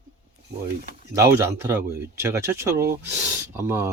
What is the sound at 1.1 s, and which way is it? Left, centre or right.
Speech, centre.